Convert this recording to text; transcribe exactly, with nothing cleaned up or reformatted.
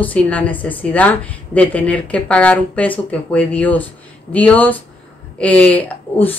Sin la necesidad de tener que pagar un peso, que fue Dios. Dios eh, usó.